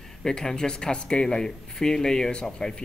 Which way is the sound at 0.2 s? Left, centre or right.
Centre.